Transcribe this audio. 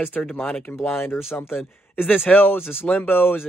Turned demonic and blind or something. Is this hell? Is this limbo? Is